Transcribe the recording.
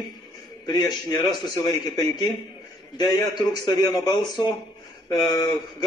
Prieš nėra, susilaikė 5. Deja, trūksta vieno balso.